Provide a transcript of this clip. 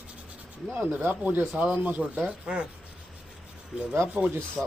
என்ன அந்த வேப்பங்குச்சியை சாதாரணமாக சொல்லிட்டேன். இந்த வேப்பங்குச்சி.